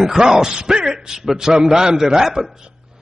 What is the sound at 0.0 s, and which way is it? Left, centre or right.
A man's voice, centre.